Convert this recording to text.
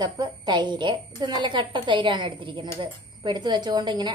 Cup തൈര്, ഇത് നല്ല കട്ട തൈരാണ് എടുത്തിരിക്കുന്നത്. അപ്പോൾ എടുത്ത് വെച്ചുകൊണ്ട് ഇങ്ങനെ